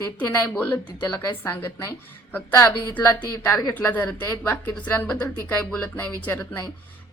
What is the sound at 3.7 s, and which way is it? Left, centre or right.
Speech, left.